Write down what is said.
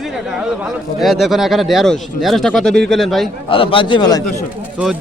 এ দেখুন এখানে ঢেঁড়সটা কত বিক্রি করলেন ভাই? আরে বাজে ফেলাইছে।